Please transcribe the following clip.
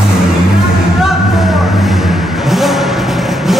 What are you backing up for?